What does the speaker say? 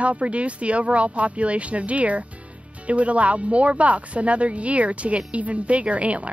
Help reduce the overall population of deer, it would allow more bucks another year to get even bigger antlers.